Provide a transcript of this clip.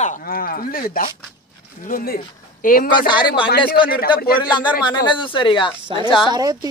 Full విద్దా, full ఉంది. ఒక్కసారి బండి వేసుకొని తిరిగితే పోరీలు అందరు మననే చూస్తారు ఇక. సరే సరే.